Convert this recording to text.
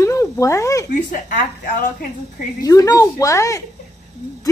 You know what? We used to act out all kinds of crazy. You know what?